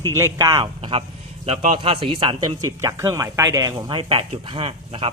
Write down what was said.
ที่เลข 9 นะครับ แล้วก็ถ้าสีสันเต็ม 10 จากเครื่องหมายป้ายแดงผมให้ 8.5 นะครับ